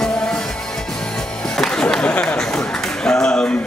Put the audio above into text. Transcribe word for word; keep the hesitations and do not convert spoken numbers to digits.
Um,